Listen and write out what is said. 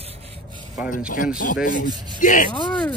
5-inch canister, baby. Yeah.